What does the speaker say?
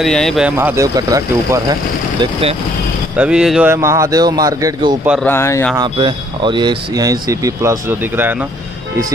यहीं पे है, महादेव कटरा के ऊपर है, देखते हैं। तभी ये जो है महादेव मार्केट के ऊपर रहा है यहाँ पे, और ये यहीं CP plus जो दिख रहा है ना, इसी।